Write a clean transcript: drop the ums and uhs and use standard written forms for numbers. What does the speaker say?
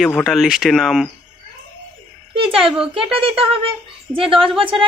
Voter লিস্টে নাম। কি চাইবো, কেটে দিতে হবে। যে 10 বছর।